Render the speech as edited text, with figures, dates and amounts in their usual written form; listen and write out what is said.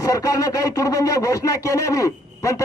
सरकारनं काही तुटपुंज्या घोषणा केल्या बी, पण.